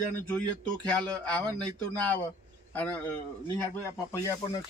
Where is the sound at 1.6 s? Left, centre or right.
Centre.